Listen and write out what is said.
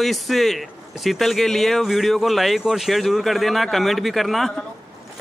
इस शीतल के लिए वीडियो को लाइक और शेयर जरूर कर देना, कमेंट भी करना।